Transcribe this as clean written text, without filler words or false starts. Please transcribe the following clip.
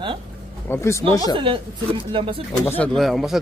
Hein? En plus, moins cher. C'est l'ambassade. Ambassade, ouais, ambassade.